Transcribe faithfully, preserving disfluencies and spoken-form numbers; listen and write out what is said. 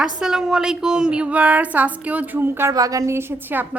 আসসালামু আলাইকুম ভিউয়ার্স, আজকেও ঝুমকার বাগান নিয়ে এসেছি আপনার।